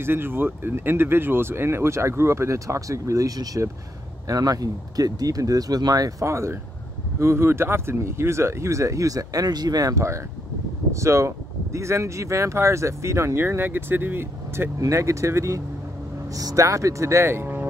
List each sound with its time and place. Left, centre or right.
0.0 s speech: right
4.3 s speech: right
6.2 s speech: right
14.8 s speech: right
16.3 s speech: right